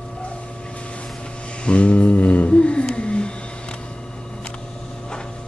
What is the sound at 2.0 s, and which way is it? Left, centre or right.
Music, left.